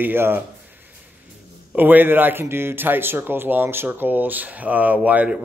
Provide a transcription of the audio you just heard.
A way that I can do tight circles, long circles, wide.